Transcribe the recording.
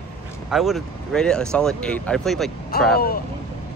I would rate it a solid 8. I played like crap. Oh.